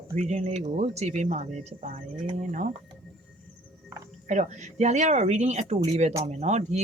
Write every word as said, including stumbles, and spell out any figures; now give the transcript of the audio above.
Reading လေးကိုကြည့်ပေးမှာပဲဖြစ်ပါတယ်နော်အဲ့တော့ဒီဟာလေးကတော့ reading အတိုလေးပဲသွားမယ်နော်ဒီ။